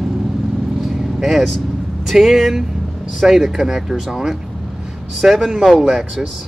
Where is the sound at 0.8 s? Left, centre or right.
Centre.